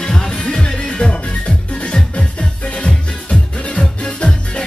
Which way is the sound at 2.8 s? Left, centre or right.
Left.